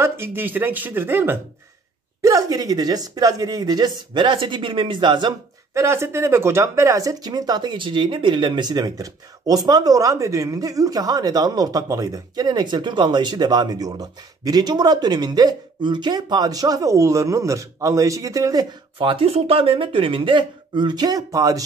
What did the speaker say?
İlk değiştiren kişidir değil mi? Biraz geri gideceğiz. Biraz geriye gideceğiz. Veraseti bilmemiz lazım. Veraset ne demek hocam? Veraset kimin tahta geçeceğini belirlenmesi demektir. Osman ve Orhan Bey döneminde ülke hanedanının ortak malıydı. Geleneksel Türk anlayışı devam ediyordu. 1. Murat döneminde ülke padişah ve oğullarınındır anlayışı getirildi. Fatih Sultan Mehmet döneminde ülke padişah